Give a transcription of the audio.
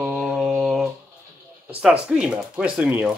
Star Screamer, questo è mio.